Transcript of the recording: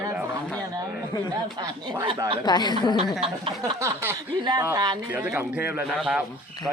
แล้ว เนี่ยนะหน้าศาลเนี่ย ว้ายตายแล้ว ไป อยู่หน้าศาลเนี่ย เดี๋ยวจะกลับกรุงเทพแล้วนะครับก็